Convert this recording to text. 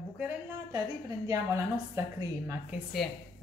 Bucherellata, riprendiamo la nostra crema che si è